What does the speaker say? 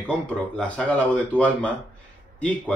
Compro la saga La Voz de tu Alma y cuando